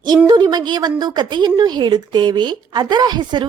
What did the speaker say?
ಇಂದು ನಿಮಗೆ ಒಂದು ಕಥೆಯನ್ನು ಹೇಳುತ್ತೇವೆ. ಅದರ ಹೆಸರು.